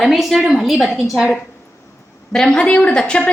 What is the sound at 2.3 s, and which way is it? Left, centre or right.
A woman's voice, centre.